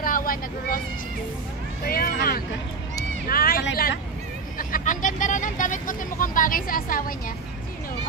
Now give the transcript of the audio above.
Rawan, nagro-rosy cheeks. Kaya nga. Naka-live ka? Ang ganda raw ng damit mo, mukhang bagay sa asawa niya. Sino?